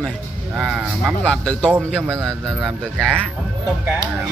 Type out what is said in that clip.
Này, mắm làm từ tôm chứ không phải là làm từ cá. Tôm cá.